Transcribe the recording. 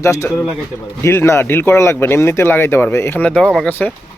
Just করে লাগাইতে পারবে। ঢিল না, ঢিল করা লাগবে না, এমনিতে লাগাইতে পারবে। এখানে দাও আমার কাছে।